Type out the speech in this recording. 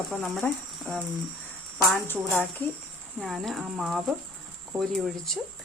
അപ്പോൾ നമ്മുടെ പാൻ ചൂടാക്കി ഞാൻ ആ മാവ് കോരി ഒഴിച്ച്.